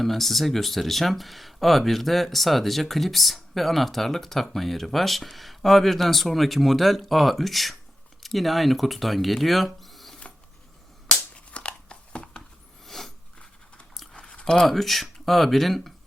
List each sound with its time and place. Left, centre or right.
0.0 s speech: centre
11.3 s chewing: left
12.8 s a sound: centre
13.9 s chewing: centre
14.2 s chewing: left
14.7 s speech: centre